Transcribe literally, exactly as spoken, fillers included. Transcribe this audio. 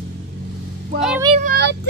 Well, And we wrote.